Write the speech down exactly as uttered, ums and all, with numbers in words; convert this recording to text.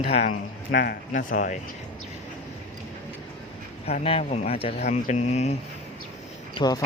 ทางหน้าหน้าซอย part หน้าผมอาจจะทำเป็น ทัวร์